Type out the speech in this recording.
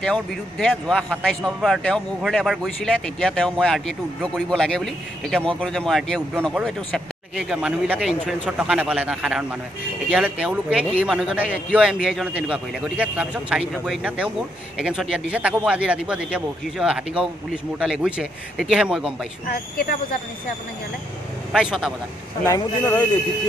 তেওঁৰ বিৰুদ্ধে যোৱা 27 নৱেম্বৰ তেওঁ মোৰ ঘৰলৈ এবাৰ গৈছিলে, তেতিয়া তেওঁ মই RTIটো উইড্ৰ কৰিব লাগে বুলি, তেতিয়া মই ক'লোঁ যে মই RTI withdraw নকৰোঁ, এইটো ছেপ্টেম্বৰ সেই মানুহবিলাকে ইঞ্চুৰেঞ্চৰ টকা নাপালেহেঁতেন সাধাৰণ মানুহে, তেতিয়াহ'লে তেওঁলোকে এই মানুহজনে কিয় MVIজনে তেনেকুৱা কৰিলে। গতিকে তাৰপিছত 4 ফেব্ৰুৱাৰীৰ দিনা তেওঁ মোৰ এগেইনষ্টত ইয়াত দিছে। তাকো মই আজি ৰাতিপুৱা যেতিয়া বশিষ্ঠ হাতীগাঁও পুলিচ মোৰ তালৈ গৈছে তেতিয়াহে মই গম পাইছোঁ। কেইটা বজাত আনিছে আপোনাক ইয়ালৈ? প্ৰায় 6টা বজাত। নাইমুদ্দিনৰ।